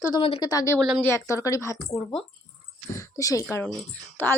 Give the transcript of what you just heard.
তো তোমাদেরকে তো আগে বললাম যে এক তরকারি ভাত করব, তো সেই কারণে। তো।